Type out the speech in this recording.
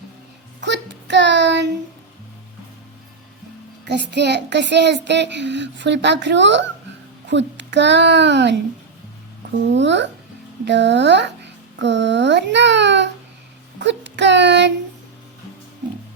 खुदकन. कसे कसे हसते फुलपाखरू? खुदकन. खु द क न, खुदकन.